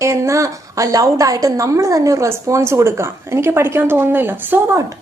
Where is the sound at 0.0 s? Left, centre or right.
Right.